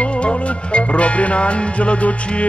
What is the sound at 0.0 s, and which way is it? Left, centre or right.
Music, left.